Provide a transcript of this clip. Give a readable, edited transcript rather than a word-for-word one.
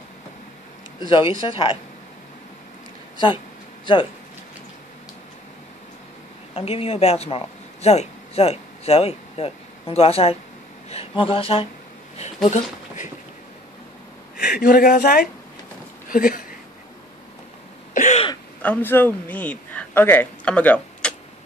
Zoe says hi. Zoe, Zoe. I'm giving you a bath tomorrow. Zoe, Zoe, Zoe, Zoe. Wanna go outside? Wanna go outside? Wanna go? You wanna go outside? I'm so mean. Okay, I'm gonna go.